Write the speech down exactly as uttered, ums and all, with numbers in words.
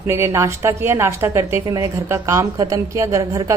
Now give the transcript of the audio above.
अपने लिए नाश्ता किया। नाश्ता करते हुए मैंने घर का काम खत्म किया। घर का।